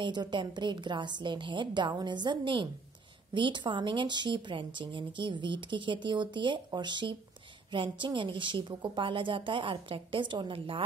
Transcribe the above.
जो temperate grassland है, down is the name. Wheat farming and sheep ranching, यानी कि वीट की खेती होती है और शीप रैंचिंग यानी कि शीपों को पाला जाता है, are practised on a large.